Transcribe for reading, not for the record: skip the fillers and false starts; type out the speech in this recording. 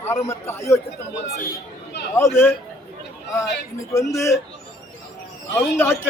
ஆரம்பத்த அயோக்கியத்தனமான செயல். அதாவது இன்னைக்கு வந்து அவங்க ஆட்கள்.